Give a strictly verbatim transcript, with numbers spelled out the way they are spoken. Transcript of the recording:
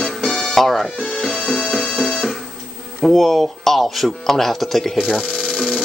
Alright. Whoa. Oh, shoot. I'm gonna have to take a hit here.